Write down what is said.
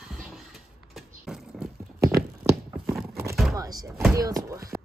这么些，六组。